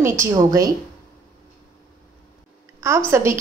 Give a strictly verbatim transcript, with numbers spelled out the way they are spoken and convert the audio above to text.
मीठी हो गई। आप सभी।